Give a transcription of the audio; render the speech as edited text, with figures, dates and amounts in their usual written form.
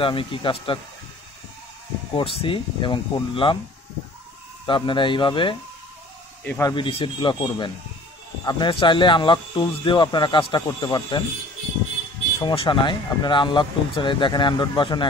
আমি কি কাজটা করছি এবং করলাম। তো আপনারা এইভাবে এফআরপি রিসেটগুলো করবেন। আপনারা চাইলে আনলক টুলস দিয়েও আপনারা কাজটা করতে পারতেন, সমস্যা নাই। আপনারা আনলক টুলস দেখেন অ্যান্ড্রয়েড ভার্সন।